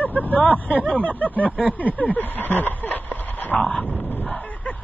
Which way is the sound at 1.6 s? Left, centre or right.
Right.